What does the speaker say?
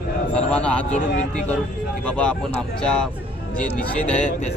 सर्वांना हात जोडून विनंती करू की बाबा, आपण आमच्या जे निषेध आहे.